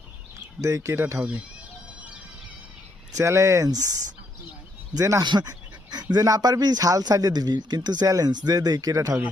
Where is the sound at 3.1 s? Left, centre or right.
Right.